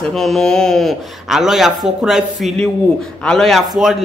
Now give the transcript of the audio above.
No, alɔyafoɔ koraa fili wo, alɔyafoɔ.